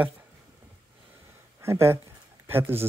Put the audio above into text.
Hi, Beth. Beth is a